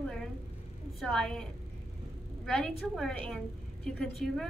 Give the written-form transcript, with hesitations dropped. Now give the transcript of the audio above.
Learn, so I am ready to learn and to consumer.